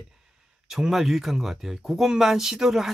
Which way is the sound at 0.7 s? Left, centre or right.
Centre.